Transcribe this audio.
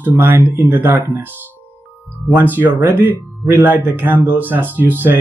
To mind in the darkness. Once you're ready, relight the candles as you say.